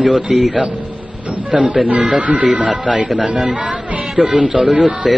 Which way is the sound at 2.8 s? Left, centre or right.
Right.